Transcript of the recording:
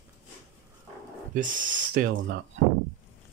This still not.